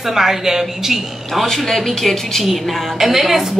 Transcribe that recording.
Somebody that be cheating. Don't you let me catch you cheating now. And then it's